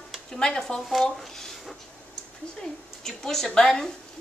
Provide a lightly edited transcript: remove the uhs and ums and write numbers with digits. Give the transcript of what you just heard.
You make a photo. You push the button.